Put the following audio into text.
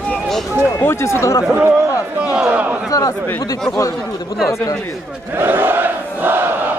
Потім сфотографуйте, будь ласка. Зараз будуть проходити люди, будь ласка.